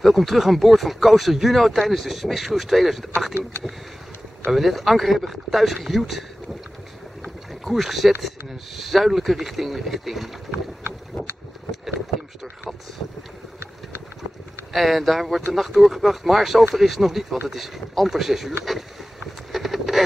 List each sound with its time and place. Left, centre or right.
0.0 s speech: centre
4.5 s speech: centre
7.6 s speech: centre
14.7 s speech: centre
19.5 s a sound: centre